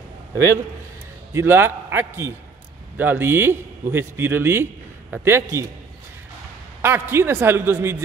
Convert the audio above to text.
Tá vendo? De lá aqui. Dali, o respiro ali, até aqui. Aqui nessa Hilux 2016.